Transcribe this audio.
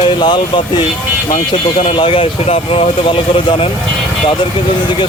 এই লাল বাতি মাংসের দোকানে লাগায় সেটা আপনারা হয়তো ভালো করে জানেন। তাদেরকে যদি জিজ্ঞেস